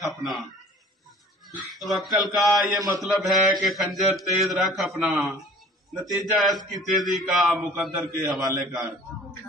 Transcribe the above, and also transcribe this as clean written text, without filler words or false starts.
अपना। तवक्कल का ये मतलब है कि खंजर तेज रख अपना, नतीजा इसकी तेजी का मुकद्दर के हवाले कर।